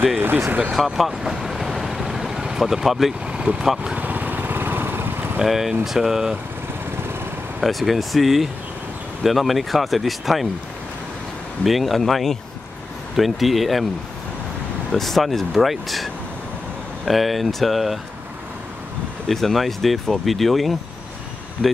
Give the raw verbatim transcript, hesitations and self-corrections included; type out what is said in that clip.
This is the car park for the public to park, and uh, as you can see, there are not many cars at this time, being a nine twenty A M The sun is bright and uh, it's a nice day for videoing.